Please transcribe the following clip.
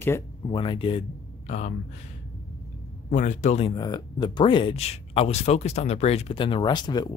Kit when I did, when I was building the bridge, I was focused on the bridge, but then the rest of it